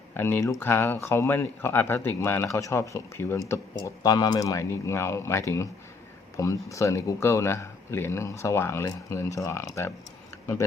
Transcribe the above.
อันนี้ลูกค้าเขาไม่เขาอัดพลาสติกมานะเขาชอบผิวแบบตอนมาใหม่ๆนี่เงาหมายถึง ผม search ใน Google นะ เหรียญสว่างเลยเงินสว่างแต่ มันเป็น